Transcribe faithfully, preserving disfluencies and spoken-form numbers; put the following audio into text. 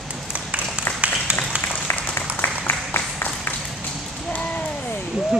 Yay!